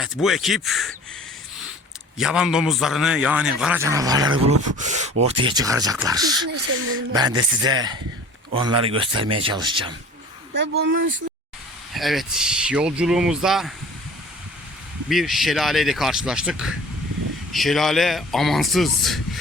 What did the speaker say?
Evet, bu ekip yaban domuzlarını yani kara canavarları bulup ortaya çıkaracaklar. Ben de size onları göstermeye çalışacağım. Evet, yolculuğumuzda bir şelaleyle karşılaştık. Şelale amansız.